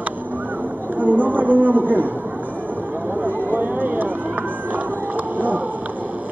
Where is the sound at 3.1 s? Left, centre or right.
Right.